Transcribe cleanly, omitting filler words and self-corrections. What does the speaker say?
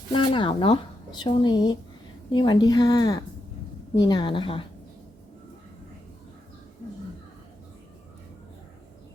หน้าหนาวเนาะช่วงนี้ นี่วันที่5มีนานะคะ